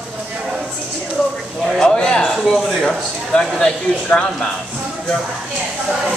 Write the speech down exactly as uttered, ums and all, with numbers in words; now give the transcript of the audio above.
Oh yeah. Two over there. That, that huge ground mound. Yeah.